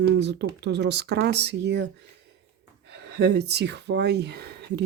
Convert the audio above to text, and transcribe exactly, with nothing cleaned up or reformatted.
Тобто розкрас є цих вай.